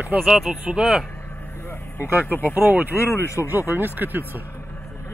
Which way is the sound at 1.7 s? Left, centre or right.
Left.